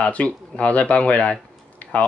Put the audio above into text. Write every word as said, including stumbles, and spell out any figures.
卡住，然后再搬回来。好。